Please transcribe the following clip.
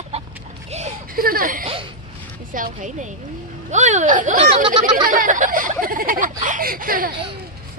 Sao khỉ này? Ôi.